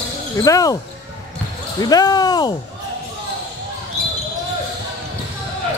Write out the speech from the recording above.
Rebel! Rebel!